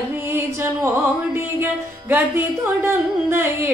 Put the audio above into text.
ரீச்சன் ஓடிய கதி தொடர்ந்த.